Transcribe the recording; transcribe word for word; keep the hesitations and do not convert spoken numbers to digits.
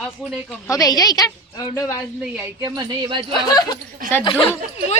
હવે બેહી જાઓ ઈકણ. અમને વાજ નહીં આવી કે મને એ બાજુ આવે. સદ્દુ.